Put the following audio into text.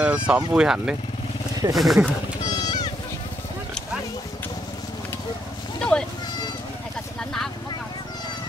Xóm vui hẳn đi.